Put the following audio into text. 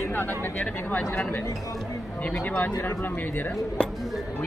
අතක් නැති අයට මේක පාවිච්චි කරන්න බෑ. මේ මිටිය පාවිච්චි කරන්න පුළුවන් මේ විදියට.